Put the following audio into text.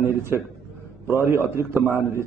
महानिरीक्षक प्रहरी अतिरिक्त महानिरीक्षक।